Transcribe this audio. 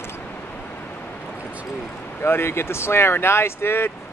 Fucking sweet. Go, dude, get the slammer. Nice, dude.